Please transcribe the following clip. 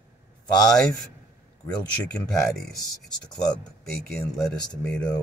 5 grilled chicken patties. It's the club. Bacon, lettuce, tomato,